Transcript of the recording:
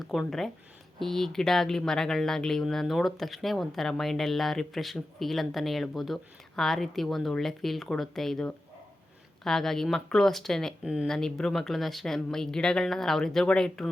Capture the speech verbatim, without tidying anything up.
ಅಂದ್ಕೊಂಡ್ರೆ ಈ ಗಿಡ ಆಗಲಿ ಮರಗಳನ್ನಾಗಲಿ ಇವನ್ನ ನೋಡಿದ ತಕ್ಷಣ ಒಂಥರ ಮೈಂಡೆಲ್ಲ ರಿಫ್ರೆಶಿಂಗ್ ಫೀಲ್ ಅಂತಲೇ ಹೇಳ್ಬೋದು. ಆ ರೀತಿ ಒಂದು ಒಳ್ಳೆ ಫೀಲ್ ಕೊಡುತ್ತೆ ಇದು. ಹಾಗಾಗಿ ಮಕ್ಕಳು ಅಷ್ಟೇ, ನನ್ನಿಬ್ಬರು ಮಕ್ಕಳು ಅಷ್ಟೇ, ಈ ಗಿಡಗಳನ್ನ ಅವ್ರ ಎದುರುಗಡೆ ಇಟ್ಟರು.